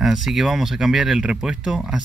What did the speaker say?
Así que vamos a cambiar el repuesto.